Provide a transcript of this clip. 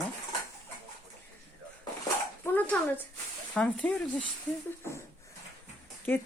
Bunu tanıt. Tanıtıyoruz işte. Git.